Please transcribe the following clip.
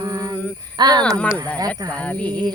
ആ മന്ദരക്കാവിൽ.